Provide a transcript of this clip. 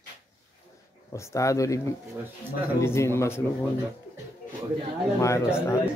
استاد ہوری بھی بزی مصروف ہون جی، ماہر استاد۔